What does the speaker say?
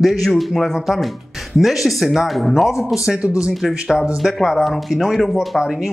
desde o último levantamento. Neste cenário, 9% dos entrevistados declararam que não irão votar em nenhum